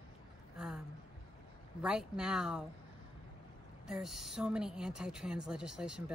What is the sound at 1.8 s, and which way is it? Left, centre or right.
Speech, centre.